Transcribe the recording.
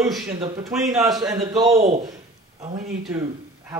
Between us and the goal. And we need to have